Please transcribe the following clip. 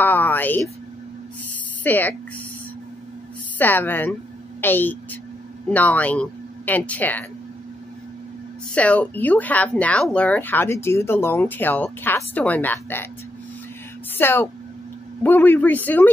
5, 6, 7, 8, 9, and 10. So you have now learned how to do the long tail cast on method. So when we resume